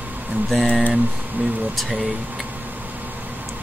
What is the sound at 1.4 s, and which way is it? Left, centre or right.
Speech, right.